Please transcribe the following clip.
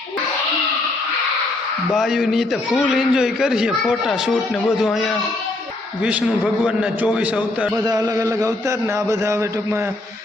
બાયુની તો full enjoy કરીએ, ફોટા શૂટ ને બધું. અહીંયા વિષ્ણુ ભગવાનના 24 અવતાર, બધા અલગ અલગ અવતાર ને આ બધા હવે ટૂંકમાં.